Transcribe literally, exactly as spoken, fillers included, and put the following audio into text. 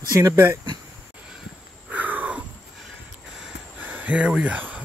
See you in a bit. Here we go.